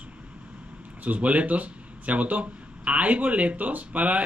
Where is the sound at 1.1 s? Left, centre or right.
Right.